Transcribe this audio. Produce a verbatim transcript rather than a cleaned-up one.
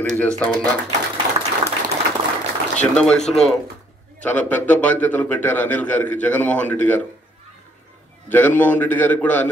తెలియజేస్తా ఉన్నా. చిన్న వయసులో చాలా పెద్ద బాధ్యతలు పెట్టారు అనిల్ గారికి జగన్మోహన్ రెడ్డి గారు. జగన్మోహన్ రెడ్డి గారికి కూడా.